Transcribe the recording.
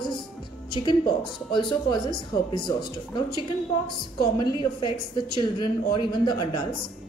Chickenpox also causes herpes zoster. Now, chickenpox commonly affects the children or even the adults.